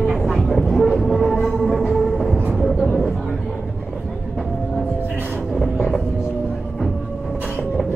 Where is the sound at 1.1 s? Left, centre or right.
Centre.